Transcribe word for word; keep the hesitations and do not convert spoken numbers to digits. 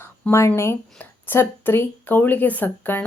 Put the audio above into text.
ಮಣೆ, ಛತ್ರಿ, ಕೌಳಿಗೆ ಸಕ್ಕಣ.